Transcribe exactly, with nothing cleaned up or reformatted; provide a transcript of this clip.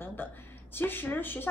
等等。其实学校。